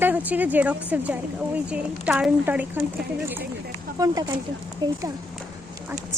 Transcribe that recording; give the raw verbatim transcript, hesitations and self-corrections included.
হচ্ছে গিয়ে জেরক্সের জায়গা, ওই যে টার্নটার এখান থেকে। কোনটা ক্যান্টিন? এইটা। আচ্ছা।